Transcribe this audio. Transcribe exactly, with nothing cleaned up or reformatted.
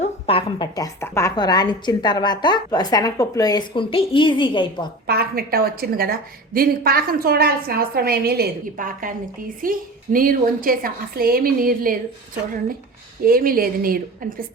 పాకం పట్టేస్తా. పాకం రానిచ్చిన తర్వాత శనగపప్పులో వేసుకుంటే ఈజీగా అయిపోతుంది. పాకం ఇట్టా వచ్చింది కదా, దీనికి పాకం చూడాల్సిన అవసరం ఏమీ లేదు. ఈ పాకాన్ని తీసి నీరు వంచేసాం. అసలు ఏమీ నీరు లేదు చూడండి, ఏమీ లేదు నీరు అనిపిస్తుంది.